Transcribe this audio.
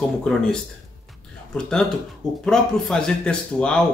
Como cronista. Portanto, o próprio fazer textual